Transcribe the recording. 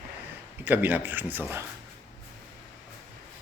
I kabina prysznicowa.